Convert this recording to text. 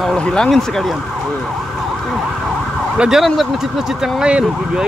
Allah hilangin sekalian. Pelajaran buat masjid-masjid yang lain.